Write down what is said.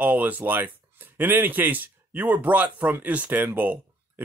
All his life. In any case, you were brought from Istanbul.